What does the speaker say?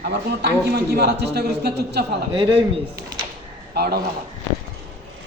আবার কোনো টাঙ্কি মাঙ্কি মারার চেষ্টা করিস না, চুপচাপ ফালা। এইটাই মিস। পাওয়াটাও ফালা।